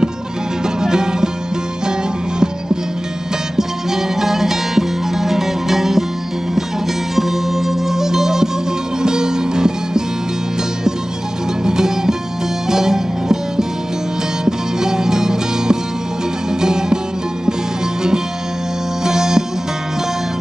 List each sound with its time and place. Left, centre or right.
0.7 s music: right
3.5 s music: centre
7.2 s music: centre
11.6 s music: centre
19.0 s music: centre